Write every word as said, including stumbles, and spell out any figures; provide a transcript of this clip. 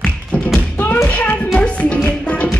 Lord have mercy in my.